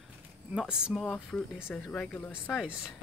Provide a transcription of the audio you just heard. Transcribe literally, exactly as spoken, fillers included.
Not small fruit, it's a regular size.